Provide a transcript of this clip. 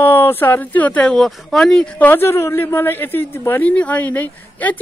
Sir त्यो चाहिँ हो। अनि हजुरहरूले मलाई यति भने नि ऐनै यति।